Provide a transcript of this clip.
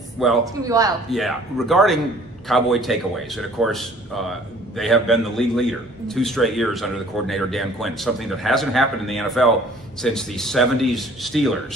Well, it's going to be wild. Yeah. Regarding Cowboy takeaways, and of course, they have been the league leader 2 straight years under the coordinator Dan Quinn, something that hasn't happened in the NFL since the 70s Steelers.